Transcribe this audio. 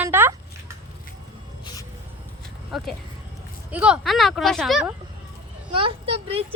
అంట. ఓకే. ఇగో. అన్న, ఒక నిమిషం ఆగు. నమస్తే బ్రిడ్జ్.